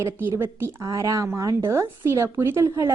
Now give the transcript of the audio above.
2026ஆம் ஆண்டு சில புரிதல்களை.